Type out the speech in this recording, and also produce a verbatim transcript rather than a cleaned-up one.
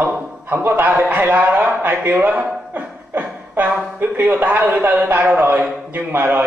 Không, không có ta thì ai la đó, ai kêu đó, phải không? Cứ kêu ta ơi ta ơi ta đâu rồi. Nhưng mà rồi.